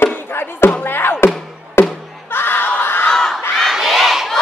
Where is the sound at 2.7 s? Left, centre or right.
Left.